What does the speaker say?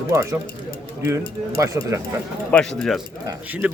Bu akşam düğün başlatacak. Başlatacağız. Şimdi.